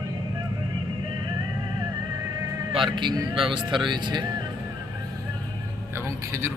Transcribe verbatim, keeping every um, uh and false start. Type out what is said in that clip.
Parking ব্যবস্থা রয়েছে এবং খেজুর।